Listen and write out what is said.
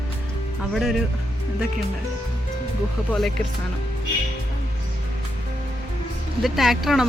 അവിടെ ഒരു ഇതൊക്കെയുണ്ട്, ഗുഹ പോലെയൊക്കെ ഒരു സാധനം. ഇത് ട്രാക്ടറാണോ?